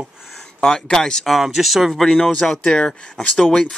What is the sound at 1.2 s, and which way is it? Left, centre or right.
Speech, centre.